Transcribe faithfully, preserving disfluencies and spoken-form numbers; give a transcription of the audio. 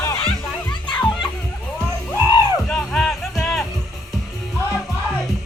อยากแหกนั่นแหละ